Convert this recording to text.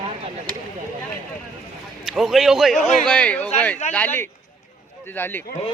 हो गई, हो गई, हो गई, हो गई, झाली ती झाली.